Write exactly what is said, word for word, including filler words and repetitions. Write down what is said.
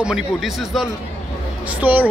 Manipur. This is the store.